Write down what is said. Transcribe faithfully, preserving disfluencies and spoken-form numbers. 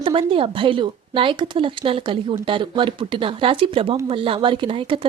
కొంతమంది అబ్బాయిలు నాయకత్వ లక్షణాలు కలిగి ఉంటారు. వారు పుట్టిన రాశి ప్రభావం వల్ల వారికి నాయకత్వ.